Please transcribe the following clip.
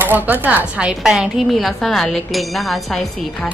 ออยก็จะใช้แปรงที่มีลักษณะเล็กๆนะคะ ใช้สีพา